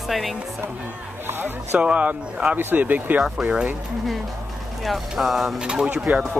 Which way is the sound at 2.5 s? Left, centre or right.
Right.